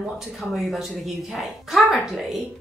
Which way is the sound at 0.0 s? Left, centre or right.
Centre.